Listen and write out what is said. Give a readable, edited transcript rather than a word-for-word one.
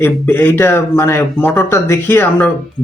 এইটা মানে মোটরটা দেখিয়ে আমরা।